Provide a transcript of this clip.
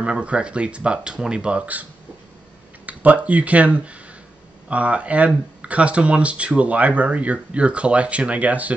Remember correctly, it's about 20 bucks. But you can add custom ones to a library, your collection, I guess.